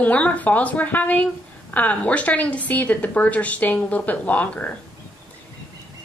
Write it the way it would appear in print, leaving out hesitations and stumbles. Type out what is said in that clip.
The warmer falls we're having, we're starting to see that the birds are staying a little bit longer.